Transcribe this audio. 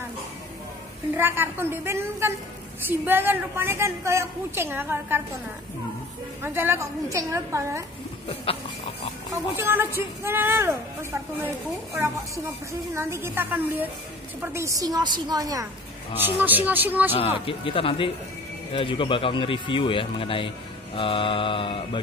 Bener kartun dhewe kan Simba kan rupanya kan kayak kucing ya, kayak kartun. Mancale kok kucing apa ya? Kok kucing ana ngene lho, pas kartun iku ora kok singa persis, nanti kita akan melihat seperti singa-singonya. Singa singa singa singa. Kita nanti juga bakal nge-review ya mengenai.